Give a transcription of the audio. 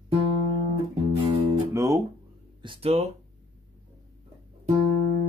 No, it's still.